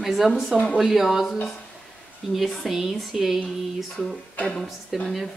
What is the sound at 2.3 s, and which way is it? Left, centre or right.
Speech, centre.